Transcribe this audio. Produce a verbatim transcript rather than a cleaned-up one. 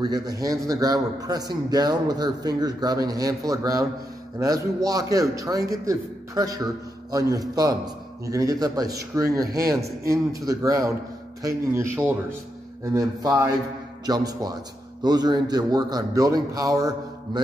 We get the hands on the ground, we're pressing down with our fingers, grabbing a handful of ground. And as we walk out, try and get the pressure on your thumbs. You're gonna get that by screwing your hands into the ground, tightening your shoulders. And then five jump squats. Those are in to work on building power,